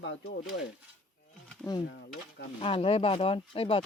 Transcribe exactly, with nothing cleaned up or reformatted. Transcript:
บ่าวโจ้ด้วย อืม อย่าลบกัน อ่านเลยบ่าวดอนเอ้ยบ่าว